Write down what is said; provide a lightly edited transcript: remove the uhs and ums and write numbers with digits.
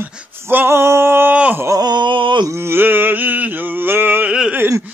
Falling.